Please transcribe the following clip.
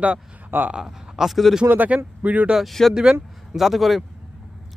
আজকে যদি শুনে থাকেন ভিডিওটা শেয়ার দিবেন, যাতে করে।